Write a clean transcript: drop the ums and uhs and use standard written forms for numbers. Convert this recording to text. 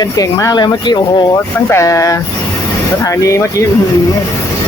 เก่งมากเลยเมื่อกี้โอ้โห ตั้งแต่ สถานีเมื่อกี้อื้อหือ